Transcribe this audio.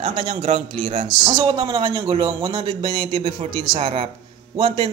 Ang kanyang ground clearance. Ang sukat naman ng kanyang gulong, 100 by 90 by 14 sa harap, 110.